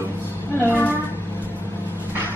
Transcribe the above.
Hallo.